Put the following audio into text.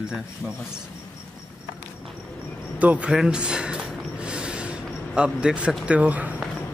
मिलते हैं वापस। तो फ्रेंड्स आप देख सकते हो।